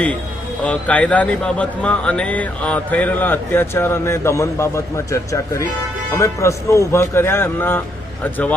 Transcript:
કાયદાની બાબતમાં અને થઈ રહેલા અત્યાચાર અને દમન બાબતમાં ચર્ચા કરી. અમે પ્રશ્નો ઊભા કર્યા, એમના જવાબ.